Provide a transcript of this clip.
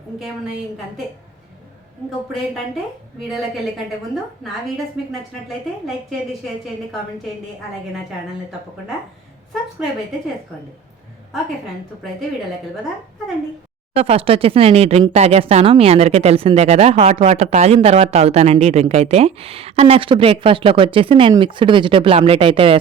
ఇంకేమున్నాయి, ఇంకంతే. ఇంకా ఇప్పుడు ఏంటంటే వీడియోలోకి వెళ్ళే కంటే ముందు నా వీడియోస్ మీకు నచ్చినట్లయితే లైక్ చేయండి, షేర్ చేయండి, కామెంట్ చేయండి. అలాగే నా ఛానల్ని తప్పకుండా సబ్స్క్రైబ్ అయితే చేసుకోండి. ఓకే ఫ్రెండ్స్, ఇప్పుడైతే వీడియోలోకి వెళ్ళిపోదాం పదండి. సో ఫస్ట్ వచ్చేసి నేను ఈ డ్రింక్ తాగేస్తాను. మీ అందరికీ తెలిసిందే కదా, హాట్ వాటర్ తాగిన తర్వాత తాగుతానండి ఈ డ్రింక్ అయితే. అండ్ నెక్స్ట్ బ్రేక్ఫాస్ట్లోకి వచ్చేసి నేను mixed vegetable omelette అయితే.